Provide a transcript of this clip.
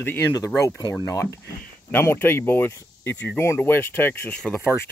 The end of the rope horn knot. Now I'm going to tell you boys, if you're going to West Texas for the first